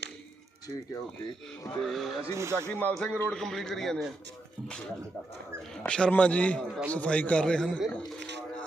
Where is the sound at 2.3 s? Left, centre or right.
Right.